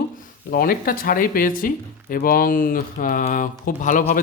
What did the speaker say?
অনেকটা ছাড়েই পেয়েছি এবং খুব ভালোভাবে।